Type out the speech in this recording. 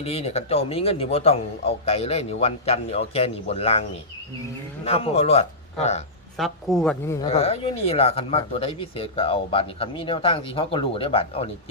หลีนี่คันเจ้ามีเงินนี่บ่ต้องเอาไกลเลยนี่วันจันทร์นี่เอาแค่นี้บนล่างนี่ ครับผม นำเอาโลด ครับ ซับคู่กันอยู่นี่นะครับ เอออยู่นี่ล่ะคันมักตัวใดพิเศษก็เอาบัดนี้คันมีแนวทางที่เฮาก็รู้ได้บัดเอานี่